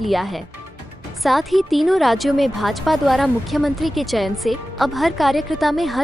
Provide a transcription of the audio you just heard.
लिया है। साथ ही तीनों राज्यों में भाजपा द्वारा मुख्यमंत्री के चयन से अब हर कार्यकर्ता में हर।